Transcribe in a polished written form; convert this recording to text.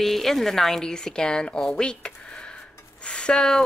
Be in the 90s again all week. So